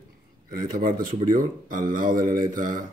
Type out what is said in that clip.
En esta parte superior, al lado de la aleta.